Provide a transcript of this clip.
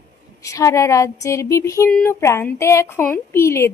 সারা রাজ্যের বিভিন্ন প্রান্তে এখন পিলে।